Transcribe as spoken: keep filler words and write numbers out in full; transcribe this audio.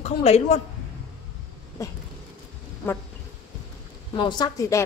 Không lấy luôn. Đây, mặt màu sắc thì đẹp.